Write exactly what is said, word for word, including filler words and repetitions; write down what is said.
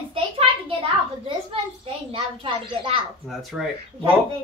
They tried to get out, but this one, they never tried to get out. That's right. Well,